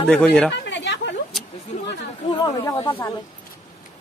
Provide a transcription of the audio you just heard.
देखो ये रहा।